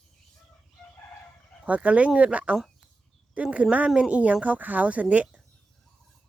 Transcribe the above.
ข้อยก็เลยงึดว่า เอ้า ตื่นขึ้นมาแม่นอีหยังขาวๆ ซั่นเด้